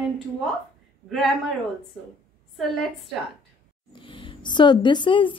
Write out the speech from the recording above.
And 2 of grammar also. So let's start. So this is